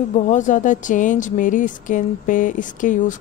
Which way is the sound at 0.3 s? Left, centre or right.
Left.